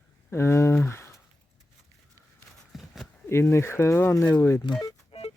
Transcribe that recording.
І ніхера не видно.